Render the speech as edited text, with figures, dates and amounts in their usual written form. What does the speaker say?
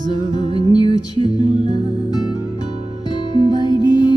Giờ như chiếc lá bay đi.